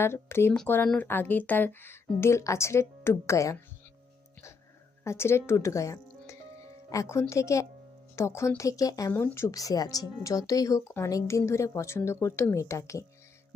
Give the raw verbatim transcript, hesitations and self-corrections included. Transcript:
প্রেম করানোর আগেই তার দিল আছড়ে টুক গায়া আছড়ে টুট গায়া। এখন থেকে তখন থেকে এমন চুপসে আছে। যতই হোক অনেক দিন ধরে পছন্দ করতো মেয়েটাকে।